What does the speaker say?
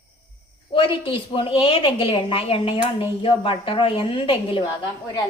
1 teaspoon ഏതെങ്കിലും എണ്ണയോ നെയ്യോ ബട്ടറോ എന്തെങ്കിലും ആകാം.